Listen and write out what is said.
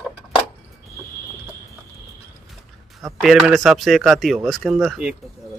अब पैर मेरे हिसाब से एक आती होगा इसके अंदर। एक।